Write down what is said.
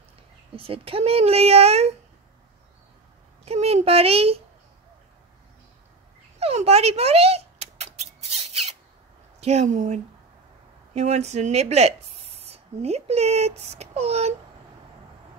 I said, come in, Leo. Come in, buddy. Come on, buddy, buddy. Come on. He wants the niblets. Niblets, come on.